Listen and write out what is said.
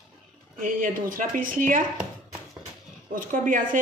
ये दूसरा पीस लिया, उसको भी ऐसे।